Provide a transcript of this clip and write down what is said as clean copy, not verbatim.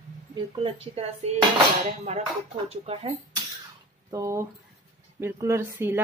बिल्कुल अच्छी तरह से ये अचार हमारा कुक हो चुका है, तो बिल्कुल रसीला।